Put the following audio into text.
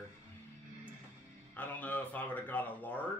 I don't know if I would have got a large.